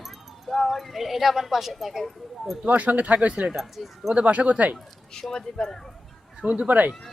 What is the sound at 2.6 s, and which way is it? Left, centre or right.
Speech, right.